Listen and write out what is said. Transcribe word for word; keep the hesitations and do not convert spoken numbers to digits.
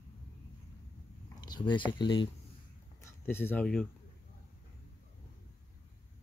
So basically this is how you.